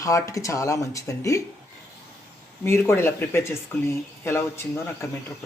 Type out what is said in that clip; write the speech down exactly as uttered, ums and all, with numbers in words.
హార్ట్కి చాలా మంచిదండి. మీరు కూడా ఇలా ప్రిపేర్ చేసుకుని ఎలా వచ్చిందో నాకు కమెంట్ రూపంలో.